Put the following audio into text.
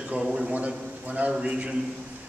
Ago, we wanted, when our region